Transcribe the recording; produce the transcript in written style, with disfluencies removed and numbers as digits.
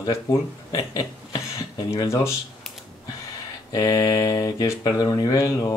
Deadpool, de nivel 2. ¿Quieres perder un nivel o